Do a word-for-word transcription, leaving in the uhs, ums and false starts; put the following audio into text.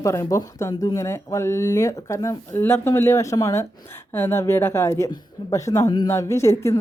പറയുമ്പോൾ നന്ദു ഇങ്ങനെ വലിയ, കാരണം എല്ലാവർക്കും വലിയ വിഷമാണ് നവ്യയുടെ കാര്യം. പക്ഷെ നവ്യ ശരിക്കും.